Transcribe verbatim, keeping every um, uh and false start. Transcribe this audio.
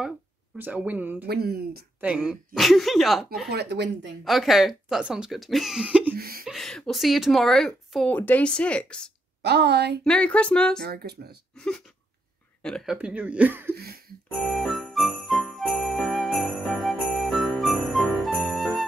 Or is it a wind Wind thing? Yeah. We'll call it the wind thing. Okay, that sounds good to me. We'll see you tomorrow for day six. Bye. Merry Christmas. Merry Christmas. And a Happy New Year.